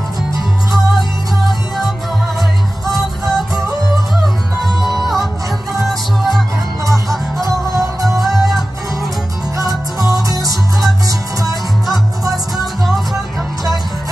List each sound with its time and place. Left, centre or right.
0.9 s music: centre
3.0 s music: centre
4.6 s music: centre
7.4 s music: right
8.2 s music: centre
9.6 s music: right
12.5 s music: centre